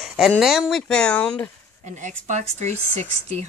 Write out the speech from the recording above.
And then we found an Xbox 360.